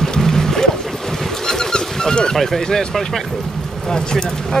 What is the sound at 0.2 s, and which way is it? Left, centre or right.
Music, centre.